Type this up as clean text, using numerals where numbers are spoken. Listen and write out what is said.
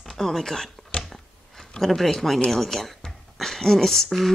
Oh my god, I'm gonna break my nail again. And it's